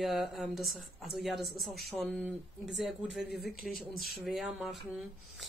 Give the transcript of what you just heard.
Das, also ja, das ist auch schon sehr gut, wenn wir wirklich uns schwer machen.